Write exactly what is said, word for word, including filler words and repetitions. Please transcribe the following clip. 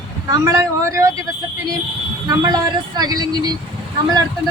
നമ്മളെ ഓരോ ദിവസത്തിനും നമ്മൾ ഓരോ സ്ട്രഗിളിങ്ങിന് നമ്മൾ നടത്തുന്ന.